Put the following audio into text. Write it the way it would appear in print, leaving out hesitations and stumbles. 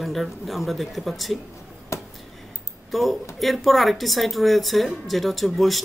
Calendar আমরা দেখতে পাচ্ছি। তো এরপর আরেকটি সাইট রয়েছে যেটা হচ্ছে।